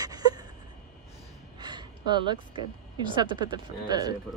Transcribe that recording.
Well, it looks good. You just have to put the